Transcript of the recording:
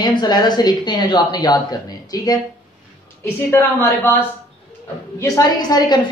Names अलहदा से लिखते हैं जो आपने याद करने हैं, ठीक है। इसी तरह हमारे पास ये सारी की सारी।